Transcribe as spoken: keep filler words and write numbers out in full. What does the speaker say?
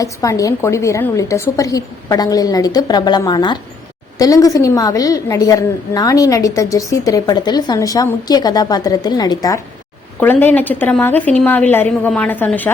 Alex Pandian, Kodiveeran உள்ளிட்ட super hit படங்களில் நடித்து பிரபலமானார். தெலுங்கு சினிமாவில் நடிகர் நானி நடித்த ஜெர்சி திரைப்படத்தில் சனுஷா முக்கிய கதாபாத்திரத்தில் நடித்தார். குழந்தை நட்சத்திரமாக சினிமாவில் அறிமுகமான சனுஷா.